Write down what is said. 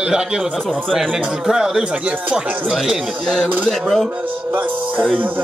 Like it was, that's what I'm saying. Niggas in the crowd, they was like, yeah, fuck it. We getting it. Yeah, we're lit, bro. Crazy.